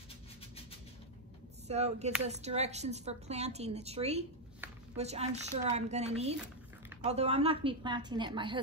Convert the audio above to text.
So it gives us directions for planting the tree, which I'm sure I'm gonna need. Although I'm not gonna be planting it, my